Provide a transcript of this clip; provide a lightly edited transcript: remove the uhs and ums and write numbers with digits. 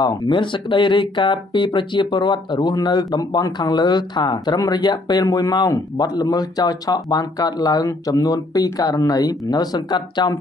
មានសេចក្តីរាយការណ៍ពីប្រជាពលរដ្ឋរស់នៅតំបន់ខាងលើថា ត្រឹមរយៈពេល1ម៉ោង បទល្មើសចោរឆក់បានកើតឡើងចំនួន2ករណីនៅសង្កាត់ចោម។